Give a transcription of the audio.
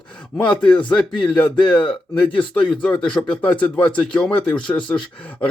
Мати запілля, де не дістають, знаєте, що 15-20 кілометрів, це ж.